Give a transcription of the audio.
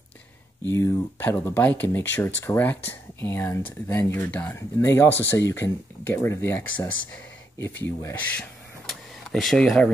You pedal the bike and make sure it's correct, and then you're done. And they also say you can get rid of the excess if you wish. They show you how to